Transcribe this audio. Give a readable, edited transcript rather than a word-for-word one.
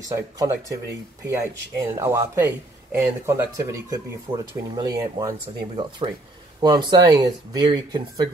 So conductivity, pH, and an ORP, and the conductivity could be a 4 to 20 milliamp one, so then we got 3. What I'm saying is very